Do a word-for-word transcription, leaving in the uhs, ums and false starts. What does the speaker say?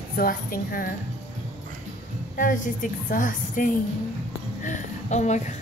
Exhausting, huh? That was just exhausting. Oh my god.